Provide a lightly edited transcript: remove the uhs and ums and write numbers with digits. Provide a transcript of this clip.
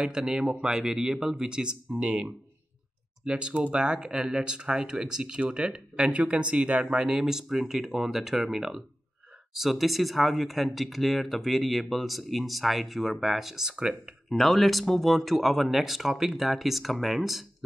The name of my variable, which is name. Let's go back and let's try to execute it. And you can see that my name is printed on the terminal. So this is how you can declare the variables inside your bash script. Now let's move on to our next topic, that is comments.